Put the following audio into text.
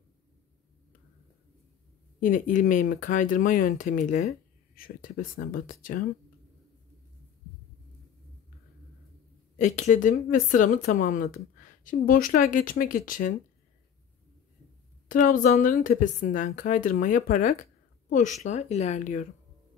Yine ilmeğimi kaydırma yöntemiyle şöyle tepesine batacağım. Ekledim ve sıramı tamamladım. Şimdi boşluğa geçmek için trabzanların tepesinden kaydırma yaparak boşluğa ilerliyorum.